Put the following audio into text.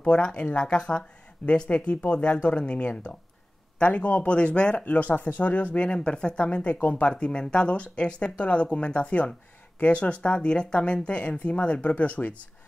En la caja de este equipo de alto rendimiento. Tal y como podéis ver, los accesorios vienen perfectamente compartimentados, excepto la documentación, que eso está directamente encima del propio switch.